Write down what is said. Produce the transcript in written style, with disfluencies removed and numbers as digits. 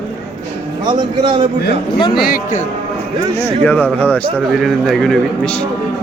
Malın kralı burada. Bunlar ne? Şu gel arkadaşlar, birinin de günü bitmiş.